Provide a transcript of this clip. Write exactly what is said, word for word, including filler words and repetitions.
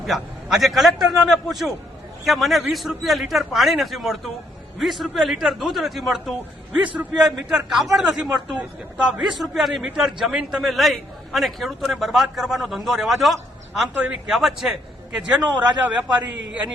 રૂપિયા. આજે કલેક્ટરને અમે પૂછ્યું કે મને વીસ રૂપિયા લીટર પાણી નથી મળતું, વીસ રૂપિયા લીટર દૂધ નથી મળતું, વીસ રૂપિયા મીટર કાપડ નથી મળતું, તો આ વીસ રૂપિયાની મીટર જમીન તમે લઈ અને ખેડૂતોને બરબાદ કરવાનો ધંધો રહેવા દો. આમ તો એવી કહેવત છે કે જેનો રાજા વેપારી એની.